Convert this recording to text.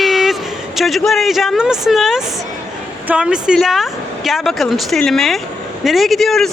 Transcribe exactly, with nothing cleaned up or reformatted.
Çocuklar, heyecanlı mısınız? Tomris'la gel bakalım, tut elimi. Nereye gidiyoruz?